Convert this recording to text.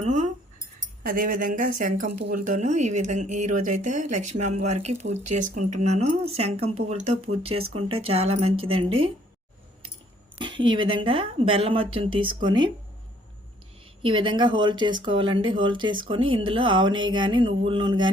అదేవిధంగా శంఖం పువ్వులతోనూ ఈ విధంగా ఈరోజైతే లక్ష్మీ అమ్మవారికి పూజ చేసుకుంటున్నాను. శంఖం పువ్వులతో పూజ చేసుకుంటే చాలా మంచిదండి. ఈ విధంగా బెల్లం అచ్చును తీసుకొని ఈ విధంగా హోల్ చేసుకోవాలండి. హోల్ చేసుకొని ఇందులో ఆవు నెయ్యి కానీ నువ్వుల నూనె కానీ.